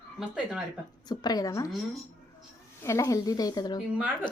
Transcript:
ಮಸ್ತ್ ಐತೆ ನೋಡ್ರಿಪ್ಪ. ಸೂಪರ್ ಆಗ್ಯದಲ್ಲ? ಎಲ್ಲ ಹೆಲ್ದಿದ ಐತೆ ಅದ್ರೊಳಗೆ. ಹಿಂಗ್ ಮಾಡ್ಬೇಕು.